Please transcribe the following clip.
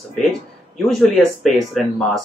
Of age, usually a spacer and mask.